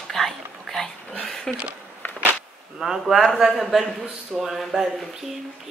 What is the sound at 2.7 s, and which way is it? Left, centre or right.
A man's voice, centre.